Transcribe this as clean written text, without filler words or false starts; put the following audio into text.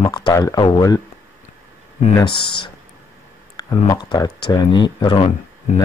المقطع الأول نس، المقطع الثاني رون.